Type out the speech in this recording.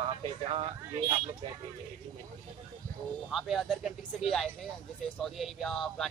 वहाँ पे जहाँ ये आप लोग गए थे ये अचीवमेंट के लिए? तो वहाँ पे अदर कंट्री से भी आए थे, जैसे सऊदी अरेबिया, अफगानिस्तान।